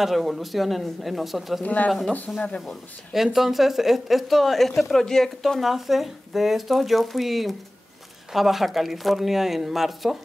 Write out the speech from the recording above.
Revolución en nosotras mismas, ¿no? Es una revolución. Entonces, este proyecto nace de esto. Yo fui a Baja California en marzo.